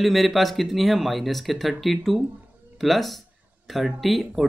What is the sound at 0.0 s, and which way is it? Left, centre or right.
Speech, centre.